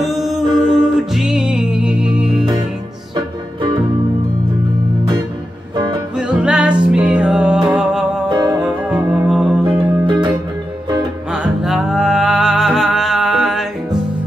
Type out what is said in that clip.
Blue jeans will last me all my life.